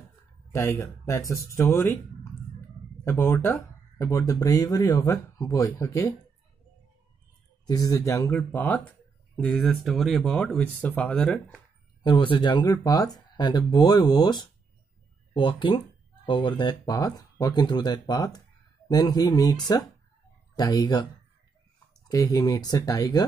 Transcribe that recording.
Tiger. That's a story about the bravery of a boy. Okay, this is a jungle path. This is a story about which the father, there was a jungle path and a boy was walking over that path, walking through that path. Then he meets a tiger. Okay, he meets a tiger.